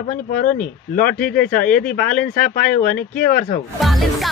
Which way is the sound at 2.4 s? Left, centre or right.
Left.